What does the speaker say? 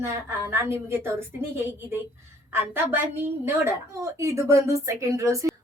ನಾನು ನಿಮಗೆ ತೋರಿಸ್ತೀನಿ ಹೇಗಿದೆ ಅಂತ, ಬನ್ನಿ ನೋಡೋಣ. ಇದು ಬಂದು ಸೆಕೆಂಡ್ ರೋಸ್.